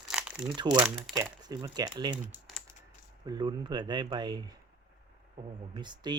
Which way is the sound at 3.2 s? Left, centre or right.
Centre.